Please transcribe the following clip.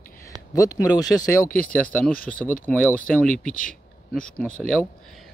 Văd cum reușesc să iau chestia asta, nu știu, să văd cum o iau. Stai un lipici, nu știu cum o să-l iau.